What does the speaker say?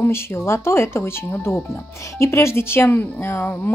Помощью лото это очень удобно. И прежде чем